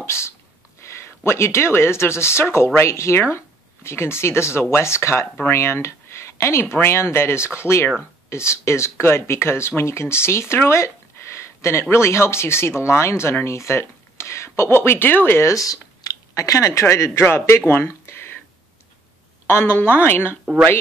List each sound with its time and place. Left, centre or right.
0.0 s a woman's voice: left
15.5 s a sound: left
16.8 s a man's voice: left
17.2 s speech: left
19.4 s a woman's voice: left